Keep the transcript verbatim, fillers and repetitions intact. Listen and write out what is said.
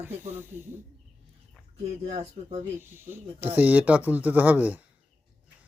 কোনো ঠিক নেই, কে যে আসবে কবে, কি করবে। সে এটা তুলতে তো হবে।